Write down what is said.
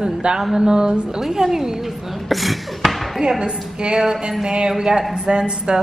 And dominoes. We can't even use them. We have a scale in there. We got Zen stuff.